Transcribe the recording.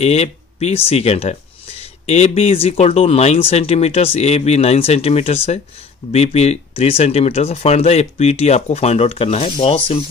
AP secant है। AB is equal to 9 centimetres, AB 9 centimetres है, BP 3 centimetres है। Find the PT आपको find out करना है। बहुत सिंपल।